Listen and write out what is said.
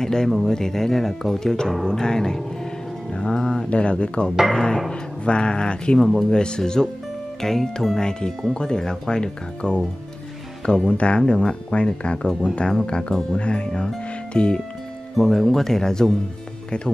Đây mọi người thể thấy đây là cầu tiêu chuẩn 42 này. Đó, đây là cái cầu 42. Và khi mà mọi người sử dụng cái thùng này thì cũng có thể là quay được cả cầu 48 được không ạ? Quay được cả cầu 48 và cả cầu 42 đó. Thì mọi người cũng có thể là dùng cái thùng.